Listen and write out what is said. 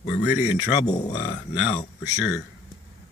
We're really in trouble now, for sure.